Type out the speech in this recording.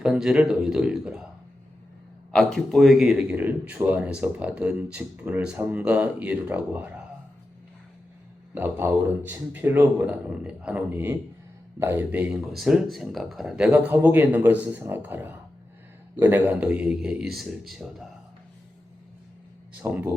편지를 너희도 읽으라. 아킵보에게 이르기를 주 안에서 받은 직분을 삼가 이루라고 하라. 나 바울은 친필로 문하노니 나의 매인 것을 생각하라. 내가 감옥에 있는 것을 생각하라. 은혜가 너희에게 있을지어다. 성부.